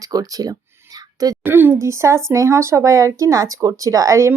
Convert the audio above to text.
করছিল। তো দিশা, স্নেহা সবাই আর কি নাচ করছিল। আর।